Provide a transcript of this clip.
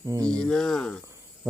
Ina.